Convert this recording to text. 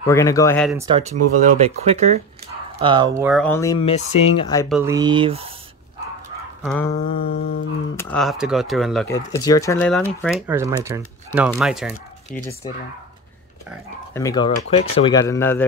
We're gonna go ahead and start to move a little bit quicker. We're only missing, I believe, I'll have to go through and look. It's your turn, Leilani, right? Or is it my turn? No, my turn. You just did one. All right, let me go real quick. So we got another.